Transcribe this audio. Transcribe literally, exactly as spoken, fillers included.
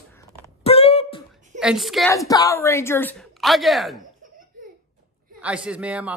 Bloop! And scans Power Rangers again. I says, ma'am, I'm